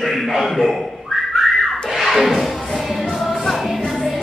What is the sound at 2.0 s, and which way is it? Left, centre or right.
Music, centre.